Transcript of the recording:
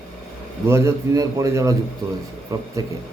2003-এর পরে যারা যুক্ত হয়েছে প্রত্যেকে।